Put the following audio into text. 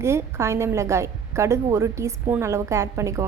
காய்ந்த மிளகாய், கடுகு 1 டீஸ்பூன் அளவுக்கு ஆட் பண்ணிக்கோங்க.